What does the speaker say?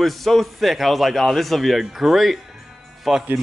Was so thick. I was like, oh, this will be a great fucking